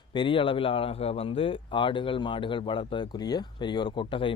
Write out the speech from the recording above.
பெரிய அளவிலாக வந்து ஆடுகள் மாடுகள் வளர்ப்பதற்குரிய பெரிய ஒரு கொட்டகை.